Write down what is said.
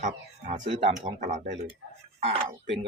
ครับหาซื้อตามท้องตลาดได้เลยอ้าวเป็น